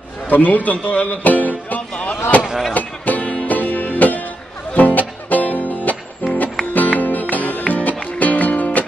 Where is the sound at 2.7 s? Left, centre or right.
Left.